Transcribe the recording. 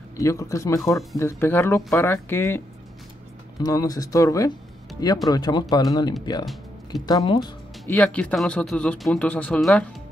Yo creo que es mejor despegarlo para que no nos estorbe. Y aprovechamos para darle una limpiada. Quitamos. Y aquí están los otros dos puntos a soldar.